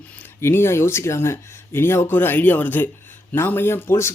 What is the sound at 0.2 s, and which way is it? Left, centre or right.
Speech, left.